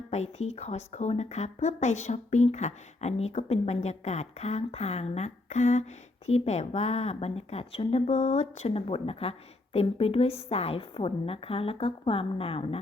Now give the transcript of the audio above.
ไปที่Costco นะคะ เพื่อไปช้อปปิ้งค่ะ อันนี้ก็เป็นบรรยากาศข้างทางนะคะ ที่แบบว่าบรรยากาศชนบทชนบทนะคะ เต็มไปด้วยสายฝนนะคะ แล้วก็ความหนาวนะ